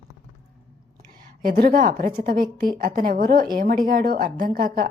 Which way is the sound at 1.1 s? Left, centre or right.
Right.